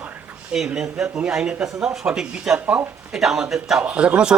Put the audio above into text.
এই এভিডেন্স দিয়ে তুমি আইনের কাছে যাও, সঠিক বিচার পাও, এটা আমাদের চাওয়া। আচ্ছা, কোনো।